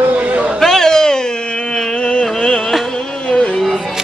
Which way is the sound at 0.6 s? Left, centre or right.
Centre.